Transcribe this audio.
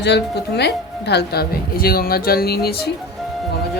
জল প্রথমে ঢালতে হবে। এই যে গঙ্গার জল নিয়ে নিয়েছি, গঙ্গা জল।